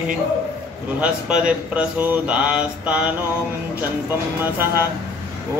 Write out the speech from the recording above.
बृहस्पतिप्रसूतास्तानो मुञ्चन्त्वं मसः.